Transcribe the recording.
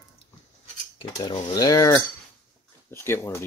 Get that over there. Let's get one of these.